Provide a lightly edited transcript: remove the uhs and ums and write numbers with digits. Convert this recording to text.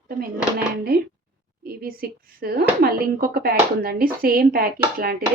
మొత్తం ఎన్ని ఉన్నాయండి ఇవి? 6. మళ్ళీ ఇంకొక ప్యాక్ ఉందండి, సేమ్ ప్యాక్ ఇట్లాంటిది.